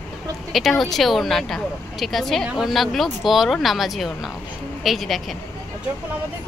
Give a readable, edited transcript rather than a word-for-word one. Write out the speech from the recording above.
এটা হচ্ছে ওড়নাটা, ঠিক আছে? ওড়নাগুলো বড় নামাজি ওড়না। এই যে দেখেন। যখন আমাদের।